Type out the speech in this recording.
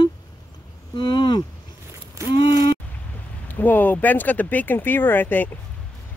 Whoa, Ben's got the bacon fever, I think.